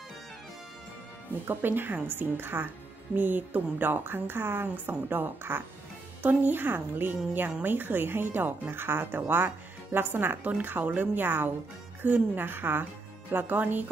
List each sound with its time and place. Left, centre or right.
1.5 s a woman's voice: right